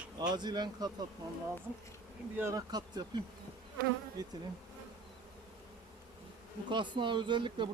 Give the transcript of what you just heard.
Acilen kat atmam lazım. Bir ara kat yapayım. Getireyim. Bu kasnağı özellikle.